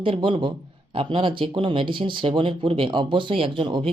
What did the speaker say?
বলবো, আপনারা যে কোনো মেডিসিন সেবনের পূর্বে অবশ্যই একজন অভিজ্ঞ।